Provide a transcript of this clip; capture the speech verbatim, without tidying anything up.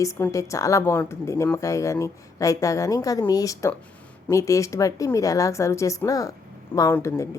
తీసుకుంటే చాలా బాగుంటుంది. నిమ్మకాయ కానీ రైతా కానీ ఇంకా అది మీ ఇష్టం, మీ టేస్ట్ బట్టి మీరు ఎలా సర్వ్ చేసుకున్నా బాగుంటుందండి.